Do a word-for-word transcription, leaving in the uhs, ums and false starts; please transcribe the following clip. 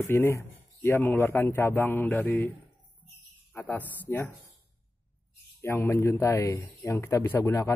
Ini dia mengeluarkan cabang dari atasnya yang menjuntai, yang kita bisa gunakan.